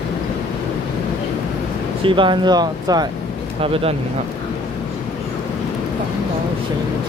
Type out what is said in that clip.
7班在台北暂停了。